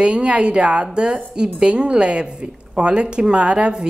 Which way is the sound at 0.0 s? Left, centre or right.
Right.